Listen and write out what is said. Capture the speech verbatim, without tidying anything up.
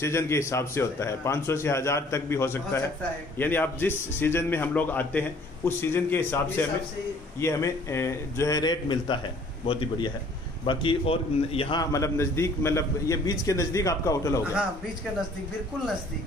Season के हिसाब से होता है, पाँच सौ से हज़ार तक भी हो सकता है। सकता है। यानी आप जिस सीजन में हम लोग आते हैं उस सीजन के हिसाब से हमें ये हमें जो है रेट मिलता है। बहुत ही बढ़िया है। बाकी और यहाँ मतलब नज़दीक, मतलब ये बीच के नज़दीक आपका होटल हो गया? हाँ, बीच के नज़दीक, बिल्कुल नज़दीक।